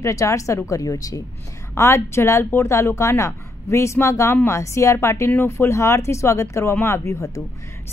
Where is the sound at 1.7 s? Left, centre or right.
Left.